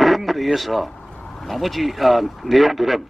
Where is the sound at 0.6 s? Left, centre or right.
Centre.